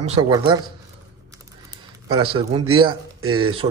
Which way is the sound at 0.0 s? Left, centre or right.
Centre.